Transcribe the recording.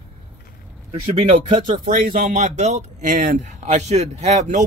There should be no cuts or frays on my belt, and I should have no